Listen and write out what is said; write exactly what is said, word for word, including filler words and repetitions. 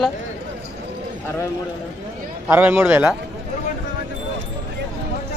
అరవై మూడు అరవై మూడు వేల.